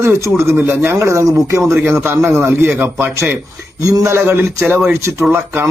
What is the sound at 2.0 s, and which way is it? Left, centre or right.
Speech, right.